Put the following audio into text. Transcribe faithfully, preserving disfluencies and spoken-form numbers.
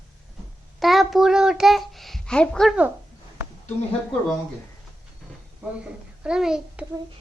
তা পুরো ওটা হেল্প করবো। তুমি হেল্প করবে আমাকে? বলো তো। ওরা তুমি।